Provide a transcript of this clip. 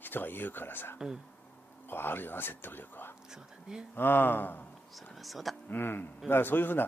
人が言うからさ、これあるよな、説得力は。そうだね。うん。それはそうだ。うん。だからそういうふうな。